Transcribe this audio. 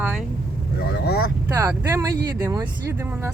Ай. Так, де ми їдемо? Ось їдемо на